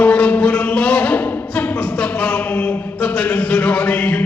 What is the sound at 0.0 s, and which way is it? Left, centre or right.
Music, left.